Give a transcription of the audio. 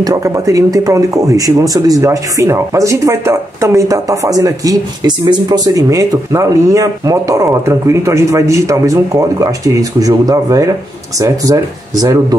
Troca a bateria, não tem para onde correr, chegou no seu desgaste final. Mas a gente vai também tá fazendo aqui esse mesmo procedimento na linha Motorola, tranquilo? Então a gente vai digitar o mesmo código, asterisco jogo da velha, certo? 002.